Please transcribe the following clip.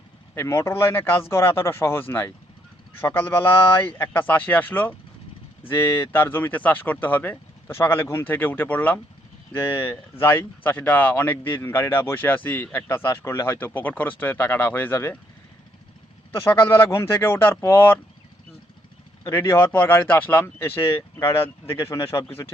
এই মোটর লাইনে কাজ করা এতটা সহজ নাই। সকালবেলায় একটা চাষি আসলো যে তার জমিতে চাষ করতে হবে। তো সকালে ঘুম থেকে উঠে পড়লাম যে যাই, চাষিটা অনেক দিন গাড়িটা বসে আছি, একটা চাষ করলে হয়তো পকেট খরচটা টাকাটা হয়ে যাবে। তো সকালবেলা ঘুম থেকে ওঠার পর রেডি হওয়ার পর গাড়িতে আসলাম, এসে গাড়িটা দেখে শুনে সব কিছু।